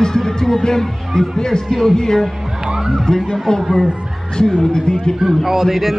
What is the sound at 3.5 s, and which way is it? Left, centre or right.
Speech, centre.